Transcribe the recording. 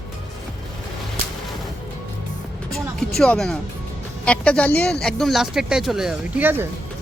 কিচ্ছু হবে না, একটা জ্বালিয়ে একদম লাস্টেরটায় চলে যাবে, ঠিক আছে?